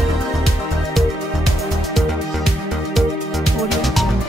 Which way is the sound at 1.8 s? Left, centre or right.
Centre.